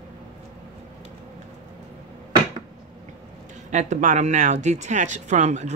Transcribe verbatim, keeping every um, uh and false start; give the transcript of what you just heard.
At the bottom now, detach from